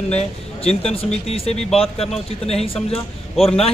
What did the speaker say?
ने चिंतन समिति से भी बात करना उचित नहीं समझा और ना।